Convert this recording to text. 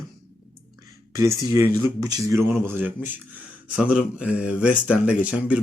Prestij Yayıncılık bu çizgi romanı basacakmış. Sanırım Western'de geçen bir